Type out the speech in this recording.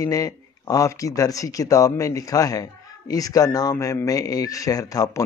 ने आपकी दरसी किताब में लिखा है। इसका नाम है मैं एक शहर था।